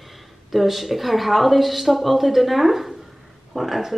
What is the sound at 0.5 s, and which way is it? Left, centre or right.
Speech, centre.